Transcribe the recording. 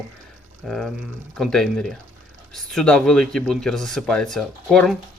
контейнері. Сюди в великий бункер засипається корм.